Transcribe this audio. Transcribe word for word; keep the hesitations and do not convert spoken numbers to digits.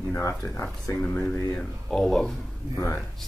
You know, after after seeing the movie and All of them. Right.